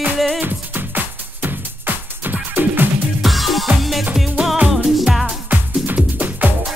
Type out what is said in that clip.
It. It makes me wanna shout.